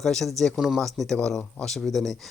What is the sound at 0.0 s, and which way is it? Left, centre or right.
A man's voice, centre.